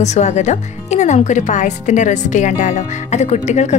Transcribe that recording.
സ്വാഗതം. ഇന്ന് നമുക്കൊരു പായസത്തിന്റെ റെസിപ്പി കണ്ടാലോ? അത് കുട്ടികൾക്ക്.